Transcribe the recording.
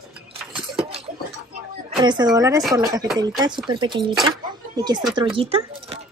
13 dólares por la cafeterita, súper pequeñita. Y aquí está otra ollita.